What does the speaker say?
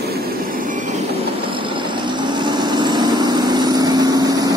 (no speech)